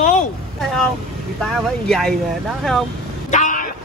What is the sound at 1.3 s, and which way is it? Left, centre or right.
Speech, centre.